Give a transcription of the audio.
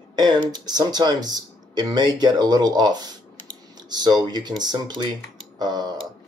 And sometimes it may get a little off, so you can simply